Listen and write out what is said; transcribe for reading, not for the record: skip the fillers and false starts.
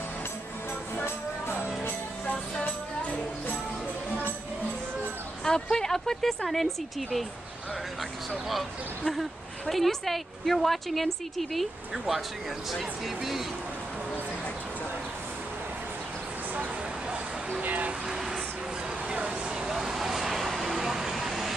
I'll put this on NCTV. All right, knock yourself out. Can you say you're watching NCTV? You're watching NCTV. Yeah.